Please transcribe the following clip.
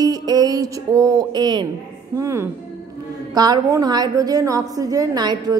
CHON। Carbon, hydrogen, oxygen, nitrogen.